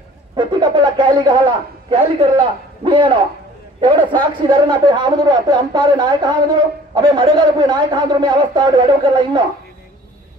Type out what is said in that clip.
පෙති කපලා කෑලි ගහලා කෑලි කරලා මේ යනවා. ඒවට සාක්ෂි දරන අපේ හාමුදුරුවෝ, අපේ අම්පාරේ නායක හාමුදුරුවෝ, අපේ මඩකලපුවේ නායක හාමුදුරුවෝ මේ අවස්ථාවට වැඩම කරලා ඉන්නවා.